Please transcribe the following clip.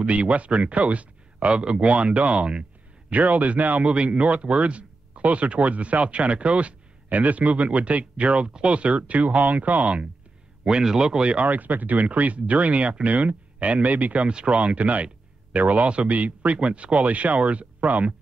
The western coast of Guangdong. Gerald is now moving northwards, closer towards the South China coast, and this movement would take Gerald closer to Hong Kong. Winds locally are expected to increase during the afternoon and may become strong tonight. There will also be frequent squally showers from